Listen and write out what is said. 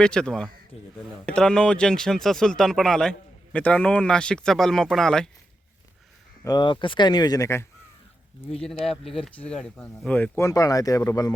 शुभेच्छा तुम्हाला. ठीक आहे, धन्यवाद. मित्रांनो, जंक्शनचा सुलतान पण आलाय. मित्रांनो, नाशिकचा बालमा पण आलाय. कसं काय नियोजन आहे काय? नियोजन काय, आपली घरचीच गाडी पण. होय, कोण पाळणार आहे त्याबरोबर? बलमा?